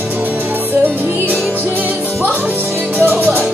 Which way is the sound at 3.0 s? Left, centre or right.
Right.